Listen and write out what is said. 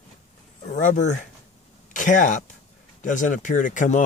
Rubber cap doesn't appear to come off.